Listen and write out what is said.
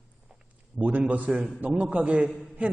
모든 것을 넉넉하게.